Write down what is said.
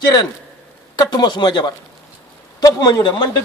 Ci ren kattuma suma jabar, topp ma ñu dem man dëgg.